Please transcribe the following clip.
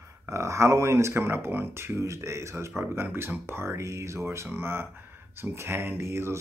Halloween is coming up on Tuesday, so there's probably going to be some parties or some candies or